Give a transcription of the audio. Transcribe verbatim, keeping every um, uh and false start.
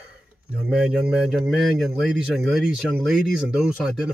Young man, young man, young man, young ladies, young ladies, young ladies, and those who identify.